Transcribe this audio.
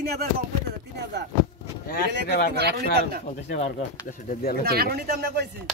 3000 কম কইতেছে, 3000। 100 টাকা বার কর, 150 টাকা বার কর, 150 টাকা দিয়ে। আরো নিতাম না কইছি।